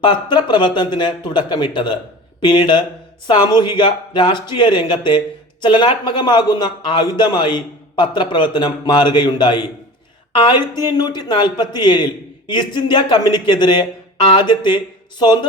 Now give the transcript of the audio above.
പത്രപ്രവർത്തനത്തിന് തുടക്കമിട്ടത്. പിന്നീട് സാമൂഹിക രാഷ്ട്രീയ രംഗത്തെ ചലനാത്മകമാകുന്ന ആയുധമായി പത്രപ്രവർത്തനം മാറുകയുണ്ടായി. 1847-ൽ ഈസ്റ്റ് ഇന്ത്യ കമ്പനിക്കെതിരെ ആദ്യത്തെ സ്വതന്ത്ര